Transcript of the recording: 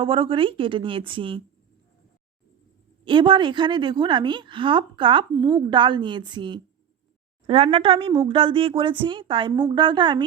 বড় করেই কেটে নিয়েছি। এবার এখানে দেখুন আমি হাফ কাপ মুগ ডাল নিয়েছি। রান্নাটা আমি মুগ ডাল দিয়ে করেছি, তাই মুগ ডালটা আমি